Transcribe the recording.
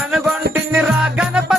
కనుగొంటిని రా గణపతి.